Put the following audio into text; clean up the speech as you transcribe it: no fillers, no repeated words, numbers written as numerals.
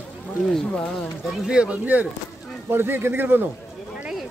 పద్మశ్రీ గారు, పడితే కిందకి వెళ్ళిపోదాం.